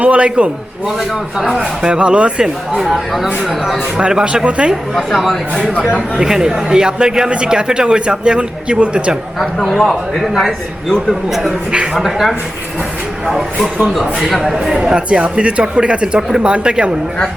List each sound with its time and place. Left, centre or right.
0.0 s speech: right
1.5 s speech: centre
2.0 s speech: right
2.7 s speech: centre
3.9 s speech: centre
4.9 s a man's voice: centre; by 9.1 s right
9.7 s a man's voice: centre; by 16.9 s right